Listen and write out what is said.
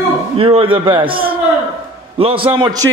You are the best. Los amo.